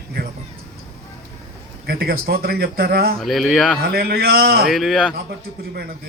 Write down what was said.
నిలబడుతుంది. గట్టిగా స్తోత్రం చెప్తారా? హల్లెలూయా. హల్లెలూయా. హల్లెలూయా. కాబట్టి ప్రియమైన.